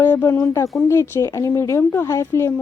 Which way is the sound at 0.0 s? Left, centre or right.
Left.